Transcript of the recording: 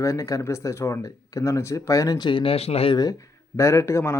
ఇవన్నీ కనిపిస్తాయి చూడండి. కింద నుంచి పైనుంచి నేషనల్ హైవే డైరెక్ట్గా మనం.